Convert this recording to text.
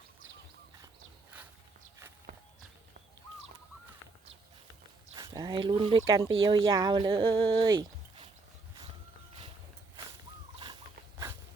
ไปลุ้นด้วยกันไปยาวๆเลย